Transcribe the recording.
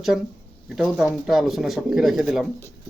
চান, এটাও দামটা আলোচনা সাপেক্ষে রেখে দিলাম।